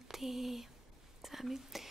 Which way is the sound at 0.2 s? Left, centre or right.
Centre.